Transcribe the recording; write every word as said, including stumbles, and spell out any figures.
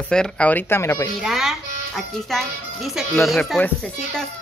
Hacer ahorita, mira pues. Mira, aquí están. Dice que los estas lucecitas.